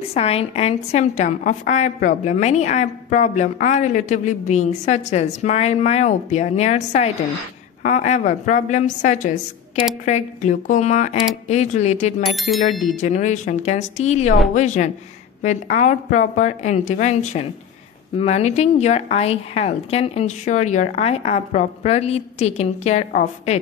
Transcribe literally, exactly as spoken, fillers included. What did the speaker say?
Sign and symptom of eye problem. Many eye problems are relatively being such as mild myopia, nearsightedness. However, problems such as cataract, glaucoma, and age-related macular degeneration can steal your vision without proper intervention. Monitoring your eye health can ensure your eye are properly taken care of it.